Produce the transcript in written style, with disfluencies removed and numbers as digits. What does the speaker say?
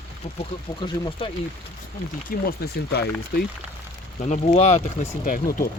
Покажи моста і вспомните, який мост на Сінтаєві стоїть. На Булатах, на Сінтаях, ну тут.